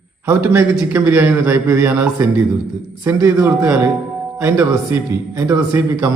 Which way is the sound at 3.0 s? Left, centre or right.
Centre.